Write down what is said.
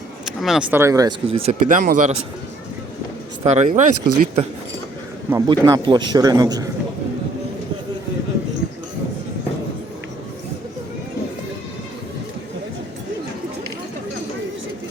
А ми на Староєврейську звідси підемо зараз. Староєврейську звідти, мабуть, на площу ринок вже.